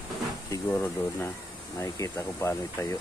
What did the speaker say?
Siguro doon na makikita kung paano itayo.